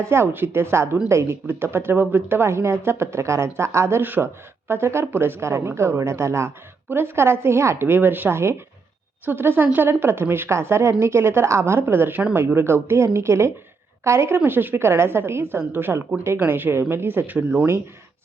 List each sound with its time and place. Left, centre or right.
0.0 s a woman's voice: right